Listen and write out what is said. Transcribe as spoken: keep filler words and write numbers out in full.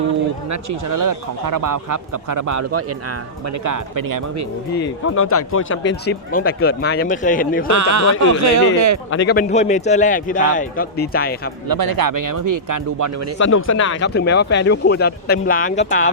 นัดชิงชนะเลิศของคาราบาวครับ กับคาราบาวแล้วก็ เอ็น อาร์ บรรยากาศเป็นยังไงบ้างพี่ โอ้พี่ก็นอกจากถ้วยแชมเปี้ยนชิพตั้งแต่เกิดมายังไม่เคยเห็นมีคนจับถ้วยอื่นเลยพี่ โอเคโอเค อันนี้ก็เป็นถ้วยเมเจอร์แรกที่ได้ก็ดีใจครับ แล้วบรรยากาศเป็นไงบ้างพี่ การดูบอลในวันนี้ สนุกสนานครับ ถึงแม้ว่าแฟนลิเวอร์พูลจะเต็มร้านก็ตาม